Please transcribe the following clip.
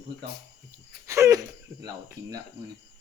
คือเก่า เหล้าถิ่มแล้วมื้อนี้